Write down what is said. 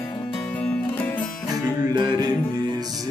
Küllerimizi.